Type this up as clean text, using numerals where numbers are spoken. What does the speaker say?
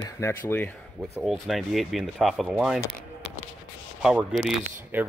Naturally, with the Olds 98 being the top of the line, power goodies.